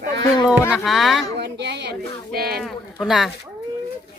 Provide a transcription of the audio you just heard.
ครึ่งโลนะคะ คุณนะ